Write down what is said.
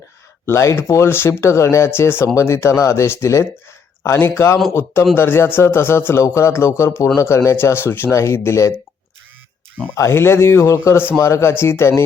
Light pole shift करण्याचे संबंधितांना आदेश दिलेत आणि काम उत्तम दर्जाचं तसंच लवकरात लवकर पूर्ण करण्याच्या सूचनाही दिल्या आहेत. अहिल्यादेवी होळकर स्मारकाची त्यांनी.